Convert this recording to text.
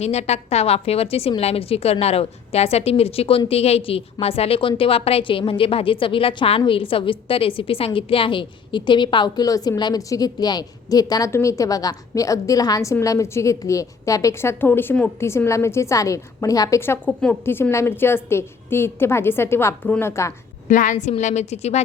न टाकता वाफेवरची सिमला मिरची करणार आहोत. त्यासाठी मिरची कोणती घ्यायची, मसाले कोणते वापरायचे म्हणजे भाजी चवीला छान होईल, सविस्तर रेसिपी सांगितली आहे. इथे मी पाव किलो सिमला मिरची घेतली आहे. घेताना तुम्ही इथे बघा, मी अगदी लहान सिमला मिरची घेतली आहे. त्यापेक्षा थोडीशी मोठी सिमला मिरची चालेल, पण ह्यापेक्षा खूप मोठी सिमला मिरची असते ती इथे भाजीसाठी वापरू नका. लहान सिमला मिरचीची भाजी.